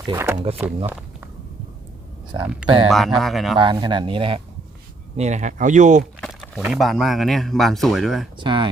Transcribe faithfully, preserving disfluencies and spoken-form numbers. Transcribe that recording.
เขตของกระสุนเนาะ สามแปด บานมากเลยเนาะ บานขนาดนี้นะฮะ นี่นะฮะ เอาอยู่ โหนี่บานมากนะเนี่ย บานสวยด้วย ใช่